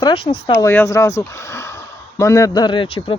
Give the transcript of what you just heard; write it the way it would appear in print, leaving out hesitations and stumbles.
Страшно стало, я зразу, мене, до речі,